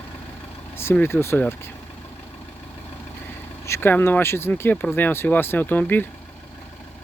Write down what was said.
7 літрів солярки. Чекаємо на ваші дзвінки, продаємо свій власний автомобіль.